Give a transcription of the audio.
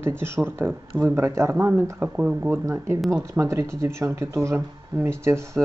Эти шорты выбрать орнамент какой угодно. И вот смотрите, девчонки, тоже вместе с